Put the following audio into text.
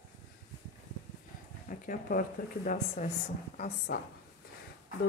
Aqui é a porta que dá acesso à sala. Do